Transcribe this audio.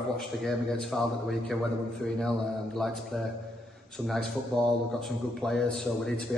I've watched the game against Fylde at the weekend where they won 3-0 and they like to play some nice football. They've got some good players, so we need to be